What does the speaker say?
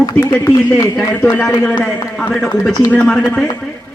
കൂട്ടിക്കെട്ടിയില്ലേ കയർ തൊഴിലാളികളുടെ അവരുടെ ഉപജീവന മാർഗത്തെ?